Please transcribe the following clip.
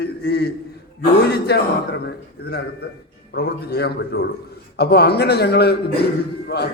ഈ യോജിച്ചാൽ മാത്രമേ ഇതിനകത്ത് പ്രവൃത്തി ചെയ്യാൻ പറ്റുള്ളൂ. അപ്പോൾ അങ്ങനെ ഞങ്ങൾ.